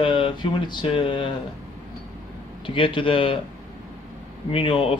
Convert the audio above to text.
A few minutes to get to the menu of.